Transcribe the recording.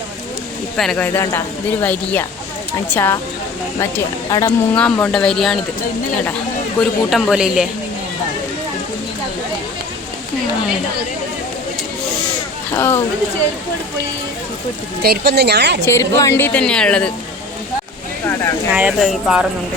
ഇപ്പം എനക്ക് ഇത് കണ്ട, ഇതൊരു വരിയ എന്നുവെച്ചാ മറ്റേ അവിടെ മുങ്ങാൻ പോണ്ട വരിയാണിത്. കേട്ടാ, ഒരു കൂട്ടം പോലെ ഇല്ലേ? ഓ. ചെരുപ്പൊന്നും ഞാൻ ചെരുപ്പ് വണ്ടി തന്നെയാ ഉള്ളത്. മഴ പാറുന്നുണ്ട്.